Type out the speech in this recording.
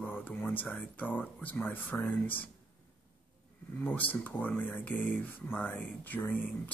The ones I thought was my friends. Most importantly, I gave my dream.